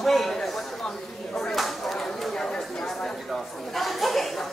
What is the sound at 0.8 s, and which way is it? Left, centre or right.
Speech, centre.